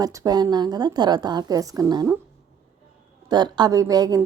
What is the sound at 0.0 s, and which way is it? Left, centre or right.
A woman's voice, centre.